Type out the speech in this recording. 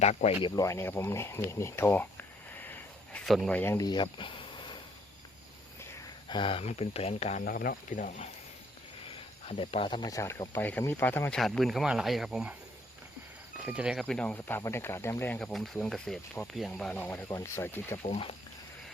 ดักไว้เรียบร้อยนี่ครับผมนี่นี่นี่โทสนไว้อย่างดีครับ มันเป็นแผนการนะครับเนาะพี่น้อง ได้ปลาธรรมชาติเข้าไปก็มีปลาธรรมชาติบึนเข้ามาหลายครับผม เป็นจะได้ครับพี่น้องสภาพบรรยากาศยามแรงครับผมสวนเกษตรพอเพียงบานองวัฒกรสอยจิตครับผม